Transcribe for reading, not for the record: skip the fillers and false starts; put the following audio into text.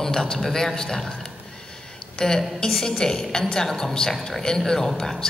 Om dat te bewerkstelligen. De ICT- en telecomsector in Europa.